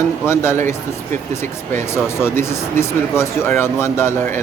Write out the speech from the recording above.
$1 is to 56 pesos. So this will cost you around $1.